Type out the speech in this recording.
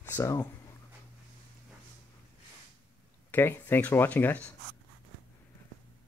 So, okay, thanks for watching, guys.